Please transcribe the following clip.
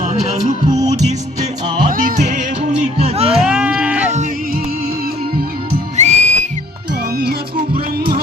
నన్ను పూజిస్తే ఆది దేవుని కది. అమ్మకు బ్రహ్మ.